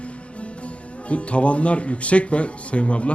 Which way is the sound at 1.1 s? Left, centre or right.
Left.